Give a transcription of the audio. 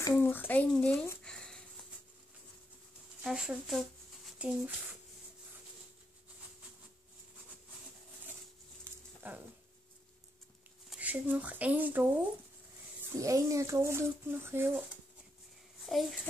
Doe nog één ding. Even dat ding. Oh. Er zit nog één rol. Die ene rol doe ik nog heel even.